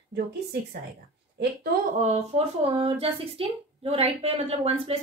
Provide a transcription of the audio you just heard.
जो कि 6 आएगा। एक तो 4 4 जा 16, जो राइट पे मतलब वंस प्लेस।